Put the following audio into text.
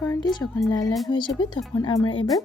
ফোড়নটি যখন লাল লাল হয়ে যাবে তখন আমরা এবার